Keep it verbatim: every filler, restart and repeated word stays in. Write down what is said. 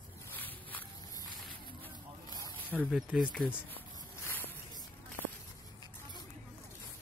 Gəl be tez tez.